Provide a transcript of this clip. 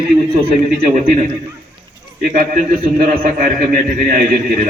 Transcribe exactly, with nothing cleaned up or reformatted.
उत्सव समितीच्या वतीनं एक अत्यंत सुंदर असा कार्यक्रम या ठिकाणी आयोजन केलेला.